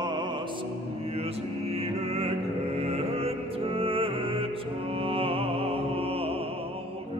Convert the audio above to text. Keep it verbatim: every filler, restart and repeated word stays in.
Was ihr Seele könnte taugen.